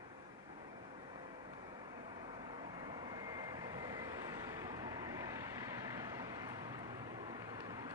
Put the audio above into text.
(no speech)